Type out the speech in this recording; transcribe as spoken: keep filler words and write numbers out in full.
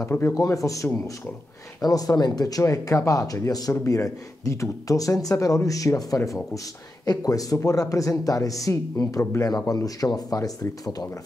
Proprio come fosse un muscolo. La nostra mente cioè è capace di assorbire di tutto senza però riuscire a fare focus, e questo può rappresentare sì un problema quando usciamo a fare street photography.